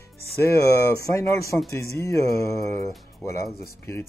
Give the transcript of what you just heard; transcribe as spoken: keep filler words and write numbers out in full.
C'est euh, Final Fantasy, euh, voilà, The Spirit.